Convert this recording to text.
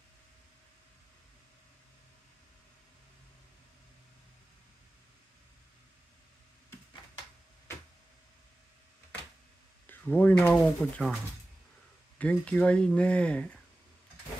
すごいな、おこちゃん。元気がいいね。